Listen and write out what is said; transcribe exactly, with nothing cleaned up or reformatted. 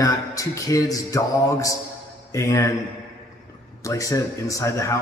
Got two kids, dogs, and like I said, inside the house.